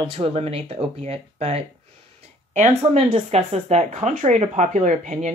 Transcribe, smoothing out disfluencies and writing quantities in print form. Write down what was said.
To eliminate the opiate, but Anselman discusses that, contrary to popular opinion,